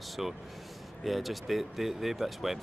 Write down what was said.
So yeah, just the bits went.